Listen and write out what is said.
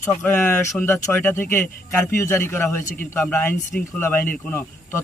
সন্ধ্যা 6টা থেকে কারফিউ জারি করা হয়েছে, কিন্তু আমরা আইন শৃঙ্খলা বাহিনীর কোনো